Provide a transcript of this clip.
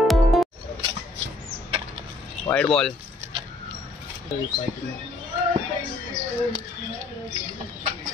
Wide ball.